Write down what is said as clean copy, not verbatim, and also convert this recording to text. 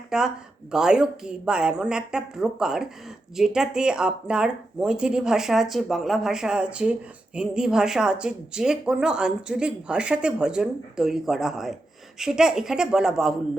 একটা গায়কী বা এমন একটা প্রকার যেটাতে আপনার মৈথিলি ভাষা আছে, বাংলা ভাষা আছে, হিন্দি ভাষা আছে, যে কোনো আঞ্চলিক ভাষাতে ভজন তৈরি করা হয়, সেটা এখানে বলা বাহুল্য।